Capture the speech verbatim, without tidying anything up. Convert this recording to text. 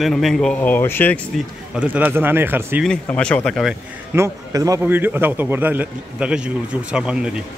نو مینګو او شیکس دي، او دلته دا زنانې خرڅوي، ویني، تماشه ورته کوي. نو که زما په ویډیو دا ورته وګوره، دا دغه جوړ جوړ سامانونه دي.